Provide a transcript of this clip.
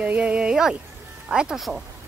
Ой-ой-ой-ой. А это что?